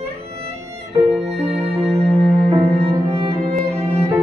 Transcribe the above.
(no speech)